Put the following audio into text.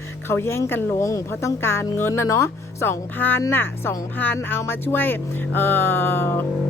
เขาแย่งกันลง เพราะต้องการเงินนะเนาะ2,000น่ะ2,000เอามาช่วย